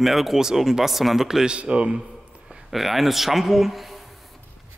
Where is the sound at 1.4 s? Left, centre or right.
Right.